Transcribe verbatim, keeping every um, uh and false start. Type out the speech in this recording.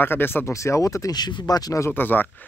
A cabeçada não sei, a outra tem chifre e bate nas outras vacas.